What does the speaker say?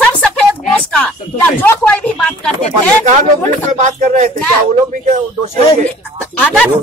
सब सफेद पोश का या जो कोई भी बात करते थे, पत्रकार लोग भी उसमें बात कर रहे थे, क्या वो लोग भी दोषी होंगे? अगर।